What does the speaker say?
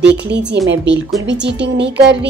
देख लीजिए, मैं बिल्कुल भी चीटिंग नहीं कर रही।